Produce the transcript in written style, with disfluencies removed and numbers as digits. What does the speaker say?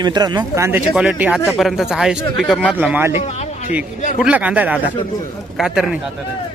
मित्रांनो, कांद्याची क्वालिटी आतापर्यंतचा हायेस्ट पिकअप मधला माल आहे. ठीक. कुठला कांदा आहे दादा? कातरणी.